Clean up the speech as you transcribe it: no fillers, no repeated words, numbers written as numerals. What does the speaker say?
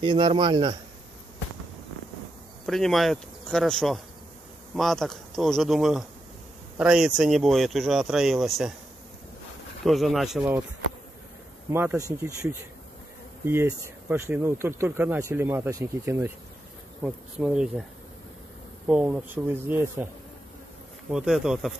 И нормально. Принимают хорошо. Маток тоже, думаю, роиться не будет, уже отроилась. Тоже начала вот маточники чуть есть. Пошли, ну только начали маточники тянуть. Вот, смотрите, полно пчелы здесь. Вот это вот.